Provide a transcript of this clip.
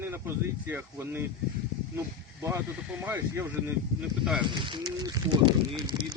На позиціях, вони, ну, багато допомагаєш, я вже не питаю в них ні фото, ні відео.